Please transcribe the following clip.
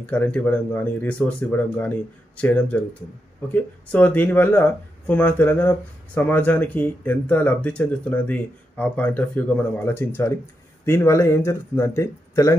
Current ఇవ్వడం కానీ, resource ఇవ్వడం కానీ చేయడం జరుగుతుంది. ఓకే, సో దీనివల్ల మన తెలంగాణ సమాజానికి ఎంత లబ్ధి చెందుతున్నది ఆ పాయింట్ ఆఫ్ వ్యూగా మనం ఆలోచించాలి. దీనివల్ల ఏం జరుగుతుందంటే తెలంగాణ